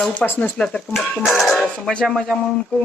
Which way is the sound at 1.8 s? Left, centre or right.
Centre.